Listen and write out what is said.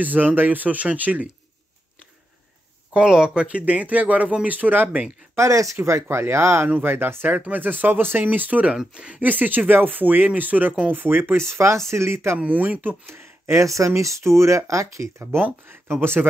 Usando aí o seu chantilly. Coloco aqui dentro e agora eu vou misturar bem. Parece que vai coalhar, não vai dar certo, mas é só você ir misturando. E se tiver o fouet, mistura com o fouet, pois facilita muito essa mistura aqui, tá bom? Então você vai